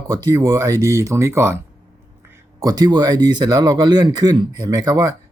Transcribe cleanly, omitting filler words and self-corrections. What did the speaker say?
กดที่ World ID ตรงนี้ก่อน กดที่ World ID เสร็จแล้วเราก็เลื่อนขึ้น เห็นไหมครับว่า